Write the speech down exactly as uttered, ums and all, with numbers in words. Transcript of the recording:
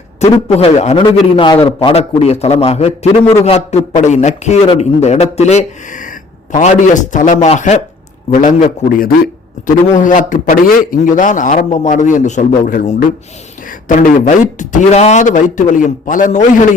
திருப்புகழ் அருணகிரிநாதர் பாடக்கூடிய ஸ்தலமாக, திருமுருகாற்றுப்படை நக்கீரர் இந்த இடத்திலே பாடிய ஸ்தலமாக விளங்கக்கூடியது. திருமுருகாற்றுப்படையே இங்குதான் ஆரம்பமானது என்று சொல்பவர்கள் உண்டு. தன்னுடைய வயிற்று தீராத வயிற்று வலியும் பல நோய்களை.